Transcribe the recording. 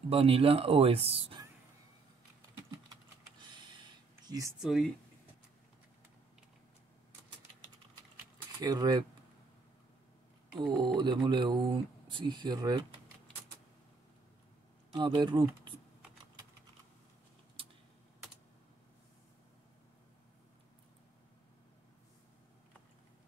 Vanilla OS. History grep o démosle un sí, grep ab root.